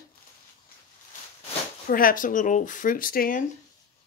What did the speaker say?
Perhaps a little fruit stand.